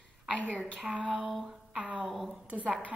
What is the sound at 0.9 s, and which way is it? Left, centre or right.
Speech, centre.